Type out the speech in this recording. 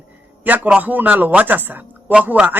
ইয়াকরাহুনাল ওয়াচাসা ওয়া হুয়া।